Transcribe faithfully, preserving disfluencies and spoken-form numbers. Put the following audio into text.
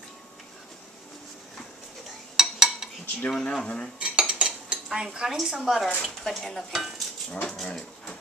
What you doing now, Henry? I am cutting some butter to put in the pan. All right.